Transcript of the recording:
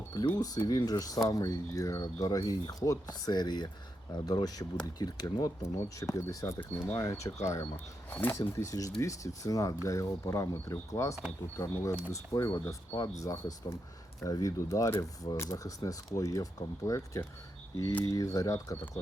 Плюс, і він же ж самий дорогий ход в серії. Дорожче буде тільки Note, но Note ще 50-х немає, чекаємо. 8200 ціна для його параметрів класна. Тут AMOLED дисплей, водоспад з захистом від ударів, захисне скло є в комплекті і зарядка також.